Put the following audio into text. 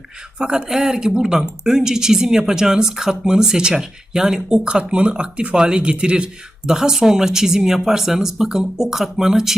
Fakat eğer ki buradan önce çizim yapacağınız katmanı seçer, yani o katmanı aktif hale getirir, daha sonra çizim yaparsanız bakın o katmana çizim